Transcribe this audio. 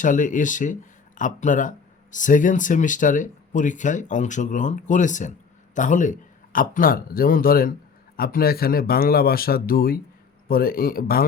সালে এসে আপনারা সেকেন্ড সেমিস্টারে পরীক্ষায় অংশগ্রহণ করেছেন, তাহলে আপনার যেমন ধরেন আপনি এখানে বাংলা ভাষা 2, পরে বাংলা।